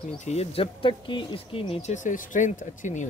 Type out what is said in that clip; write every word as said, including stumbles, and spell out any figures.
चाहिए जब तक कि इसकी नीचे से स्ट्रेंथ अच्छी नहीं।